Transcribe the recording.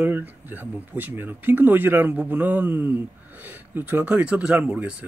이제 한번 보시면은 핑크 노이즈라는 부분은 정확하게 저도 잘 모르겠어요.